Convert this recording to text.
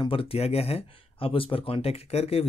Number दिया गया है, आप उस पर कांटेक्ट करके।